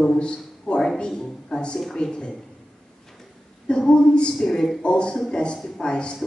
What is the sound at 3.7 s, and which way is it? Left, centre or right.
A man's voice, centre.